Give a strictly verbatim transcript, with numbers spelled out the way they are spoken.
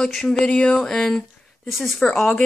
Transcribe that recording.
Collection video, and this is for August.